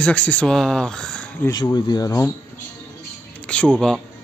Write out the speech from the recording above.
Les accessoires، les jouets ديالهم، كتوبة.